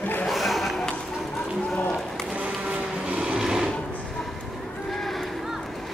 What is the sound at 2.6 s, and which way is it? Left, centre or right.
Printer, right.